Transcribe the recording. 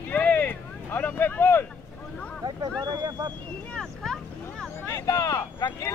Bien. Ahora pues, Paul. Linda, tranquila.